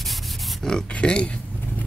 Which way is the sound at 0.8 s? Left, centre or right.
Left.